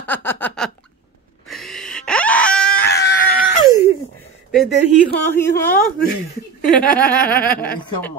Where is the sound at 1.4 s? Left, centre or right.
Centre.